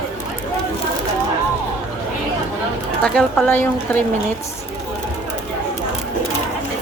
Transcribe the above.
Tagal pala yung 3 minutes.